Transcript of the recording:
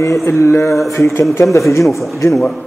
في كان ده في جنوة.